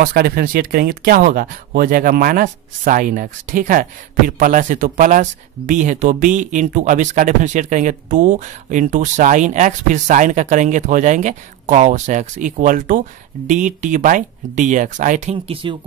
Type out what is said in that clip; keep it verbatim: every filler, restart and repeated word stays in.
का डिफ्रेंशिएट करेंगे तो क्या होगा, हो जाएगा minus sine x, ठीक है। फिर प्लस है तो प्लस, बी है तो बी इंटू, अब इसका डिफ्रेंशिएट करेंगे two into sine x, फिर साइन का करेंगे तो हो जाएंगे cos x equal to d t by d x. I think किसी को।